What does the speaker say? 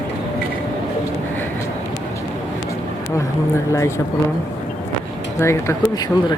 আলহামদুলিল্লাহ, আইসা পড়লাম। জায়গাটা খুবই সুন্দর।